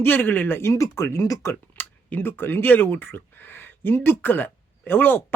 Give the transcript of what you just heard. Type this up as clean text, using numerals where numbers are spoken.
இந்தியர்கள் இல்லை, இந்துக்கள், இந்துக்கள், இந்துக்கள், இந்தியரை ஊற்று இந்துக்களை எவ்வளோ.